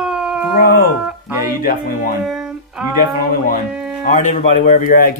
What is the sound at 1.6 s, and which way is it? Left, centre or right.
Speech, left.